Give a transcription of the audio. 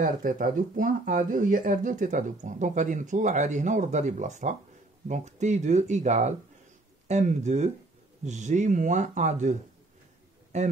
R thêta deux points، A2 هي R2 thêta deux points. Donc غادي نطلع هذه هنا ونرد هذه بلاصتها. Donc T2 égale M2 G moins A2.